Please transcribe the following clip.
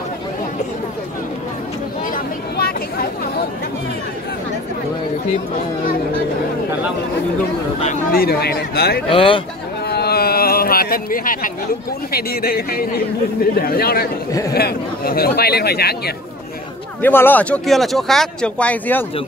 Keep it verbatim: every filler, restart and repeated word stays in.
Phim Càn Long Dung Dung bạn đi đường này đây. Đấy. Ờ. Hòa Tân với hai thằng cái lúc cũ hay đi đây hay đi, đi đẻo nhau đây. Quay lên hoành tráng nhỉ. Nhưng mà nó ở chỗ kia là chỗ khác, trường quay riêng. Trường.